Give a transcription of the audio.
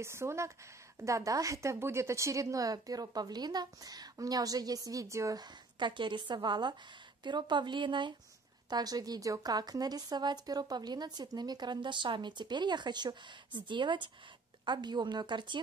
Рисунок. Да-да, это будет очередное перо павлина. У меня уже есть видео, как я рисовала перо павлина. Также видео, как нарисовать перо павлина цветными карандашами. Теперь я хочу сделать объемную картину.